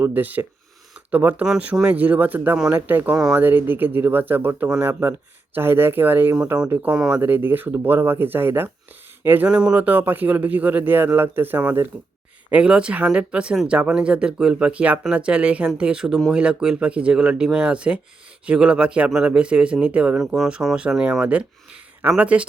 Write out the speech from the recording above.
উদ্দেশ্যে। তো বর্তমান সময়ে জিরো বাচ্চার দাম অনেকটাই কম আমাদের এইদিকে। জিরো বাচ্চা বর্তমানে আপনার চাহিদা একেবারেই মোটামুটি কম আমাদের এইদিকে, শুধু বড় পাখির চাহিদা। এর জন্য মূলত পাখিগুলো বিক্রি করে দেওয়া লাগতেছে আমাদের। এগুলো হচ্ছে 100% জাপানি জাতের কোয়েল পাখি। আপনারা চাইলে এখান থেকে শুধু মহিলা কোয়েল পাখি যেগুলো ডিমে আছে সেগুলো পাখি আপনারা বেছে বেছে নিতে পারবেন, কোনো সমস্যা নেই আমাদের। আমরা চেষ্টা।